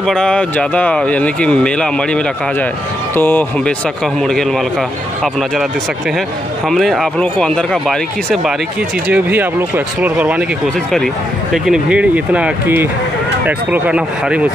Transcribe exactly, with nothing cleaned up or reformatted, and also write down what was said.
बड़ा ज़्यादा यानी कि मेला मड़ी मेला कहा जाए तो बेशक मुड़गेल माल का आप नज़ारा देख सकते हैं। हमने आप लोगों को अंदर का बारीकी से बारीकी चीज़ें भी आप लोगों को एक्सप्लोर करवाने की कोशिश करी, लेकिन भीड़ इतना कि एक्सप्लोर करना भारी मुश्किल।